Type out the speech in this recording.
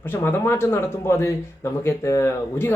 പക്ഷെ മതം മാറ്റം നടത്തുമ്പോൾ അത് നമുക്ക് ഒരു